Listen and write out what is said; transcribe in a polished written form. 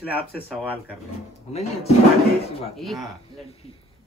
इसलिए आपसे सवाल कर रहे हैं। नहीं, अच्छी बात है, अच्छी बात है। हाँ। लड़की।